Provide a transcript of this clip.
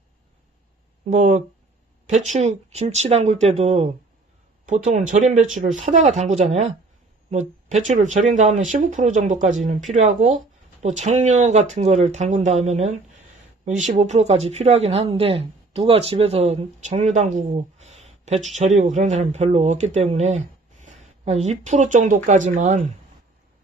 뭐 배추 김치 담글 때도 보통은 절인 배추를 사다가 담그잖아요. 뭐 배추를 절인 다음에 15% 정도까지는 필요하고, 또 장류 같은 거를 담근 다음에는 25%까지 필요하긴 하는데, 누가 집에서 장류 담그고 배추 절이고 그런 사람이 별로 없기 때문에 한 2% 정도까지만.